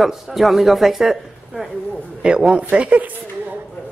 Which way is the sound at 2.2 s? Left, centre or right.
Centre.